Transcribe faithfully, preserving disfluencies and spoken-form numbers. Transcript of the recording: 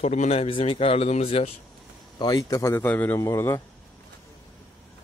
Mu ne bizim ilk ayarladığımız yer. Daha ilk defa detay veriyorum bu arada.